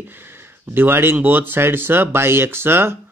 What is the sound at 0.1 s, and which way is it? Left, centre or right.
Speech, right.